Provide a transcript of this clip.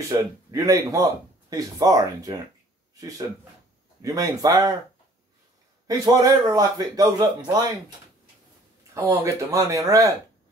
Said, you needing what? He said, fire insurance. She said, you mean fire? He's whatever, like if it goes up in flames. I want to get the money and ride.